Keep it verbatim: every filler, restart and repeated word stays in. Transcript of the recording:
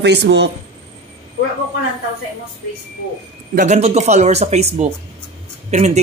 Facebook. Wala ko kalantaw sa imong Facebook. Daghan pod ko followers sa Facebook. Pero.